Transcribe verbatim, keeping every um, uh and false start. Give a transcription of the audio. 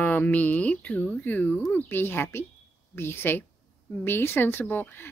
From me to you, be happy, be safe, be sensible,